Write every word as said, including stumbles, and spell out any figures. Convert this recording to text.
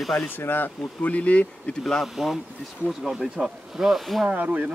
नेपाली सेनाको टोलीले यति बेला बम डिस्पोज गर्दैछ र उहाँहरू हेर्नु।